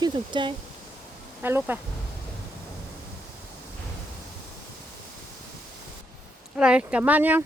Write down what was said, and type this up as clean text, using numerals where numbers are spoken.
พี่ถูกใจ ไปลูกไป อะไรกลับบ้านยัง?